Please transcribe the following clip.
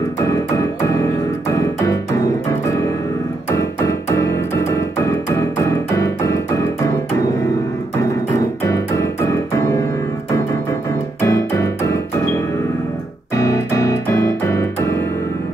(no speech)